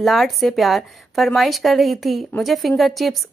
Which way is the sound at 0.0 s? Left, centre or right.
Centre.